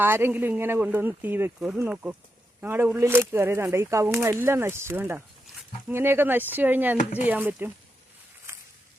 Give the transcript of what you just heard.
ആരെങ്കിലും ഇങ്ങനെ കൊണ്ടുവന്ന് തീ വെക്കും? അത് നോക്കൂ, ഞങ്ങളുടെ ഉള്ളിലേക്ക് കയറിയതാണ്ട് ഈ കവുങ്ങെല്ലാം നശിച്ചു കണ്ടോ. ഇങ്ങനെയൊക്കെ നശിച്ചു കഴിഞ്ഞാൽ എന്ത് ചെയ്യാൻ പറ്റും?